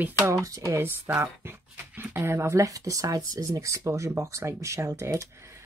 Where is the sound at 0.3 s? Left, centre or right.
Right.